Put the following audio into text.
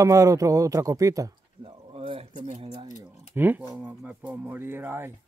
Vamos a dar otra copita. No, es que me hace daño. ¿Mm? Me puedo morir ahí.